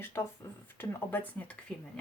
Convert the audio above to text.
Niż to, w czym obecnie tkwimy. Nie?